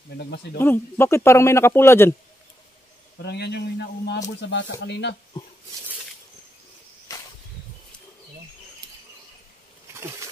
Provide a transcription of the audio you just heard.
May nagmasid oh. Ano? Bakit parang may nakapula dyan? Parang yan yung umabol sa bata kanina.